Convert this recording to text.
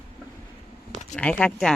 หลายคักจ้ะ